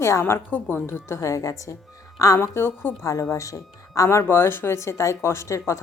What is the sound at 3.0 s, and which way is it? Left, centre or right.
Speech, left.